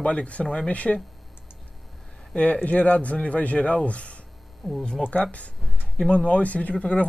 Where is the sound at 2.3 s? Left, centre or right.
Left.